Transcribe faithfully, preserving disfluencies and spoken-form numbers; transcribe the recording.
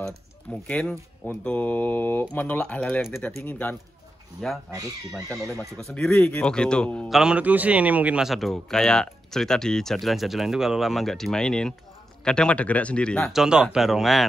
Mungkin untuk menolak hal-hal yang tidak diinginkan, dia harus dimainkan oleh Mas Joko sendiri gitu. Oh gitu. Kalau menurutku sih ini mungkin Mas Ado, kayak cerita di jathilan-jathilan itu kalau lama nggak dimainin, kadang pada gerak sendiri. Contoh Nah, nah. barongan.